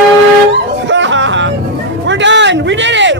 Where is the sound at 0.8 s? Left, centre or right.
Right.